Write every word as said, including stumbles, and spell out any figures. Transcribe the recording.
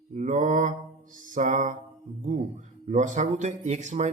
লসাগু। লসাগুতে x minus.